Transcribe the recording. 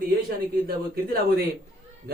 येश आणि कीर्ती लाभू दे.